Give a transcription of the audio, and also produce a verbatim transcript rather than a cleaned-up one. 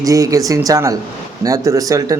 G guessing channel. நேற்று result.